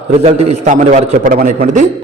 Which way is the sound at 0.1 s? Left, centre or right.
Right.